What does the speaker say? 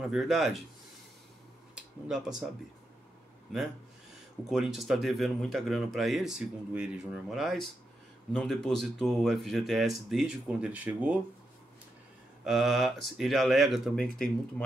Na verdade? Não dá para saber, né? O Corinthians está devendo muita grana para ele, segundo ele, Júnior Moraes. Não depositou o FGTS desde quando ele chegou. Ele alega também que tem muito mais.